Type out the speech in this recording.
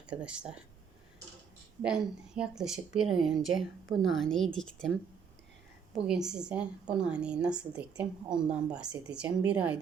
Arkadaşlar. Ben yaklaşık bir ay önce bu naneyi diktim. Bugün size bu naneyi nasıl diktim ondan bahsedeceğim. Bir ay.